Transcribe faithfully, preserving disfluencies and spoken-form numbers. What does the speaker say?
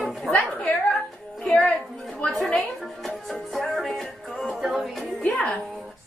Is that Cara? Cara, what's her name? Delevingne? Yeah.